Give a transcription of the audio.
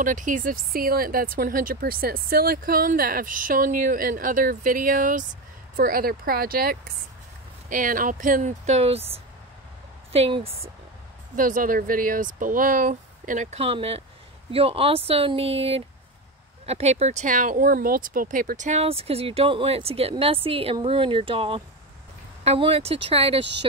Adhesive sealant that's 100% silicone that I've shown you in other videos for other projects, and I'll pin those things, those other videos below in a comment. You'll also need a paper towel or multiple paper towels because you don't want it to get messy and ruin your doll. I want to try to show